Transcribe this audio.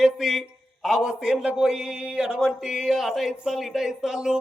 చేసి ఆగో సేన్లకు పోయి అటువంటి అట ఇస్తాళ్ళు ఇట ఇస్తాళ్ళు.